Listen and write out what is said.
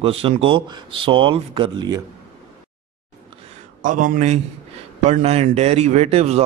Question को solve कर लिया। अब हमने पढ़ना है डेरिवेटिव्स।